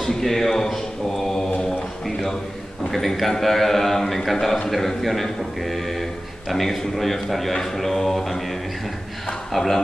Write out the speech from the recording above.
Sí que os pido, aunque me encantan las intervenciones, porque también es un rollo estar yo ahí solo también hablando.